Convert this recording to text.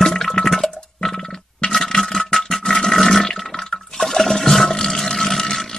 (no speech)